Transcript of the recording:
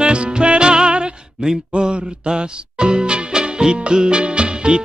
Esperar. Me importas tú y tú y